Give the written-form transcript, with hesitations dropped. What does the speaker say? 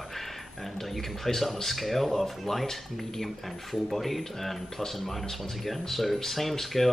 And you can place it on a scale of light, medium, and full-bodied, and plus and minus once again. So same scale.